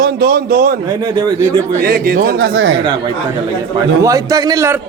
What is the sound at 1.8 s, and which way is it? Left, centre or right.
Speech, right.